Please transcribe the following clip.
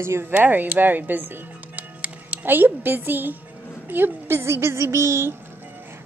You're very, very busy. Are you busy? You busy, busy bee.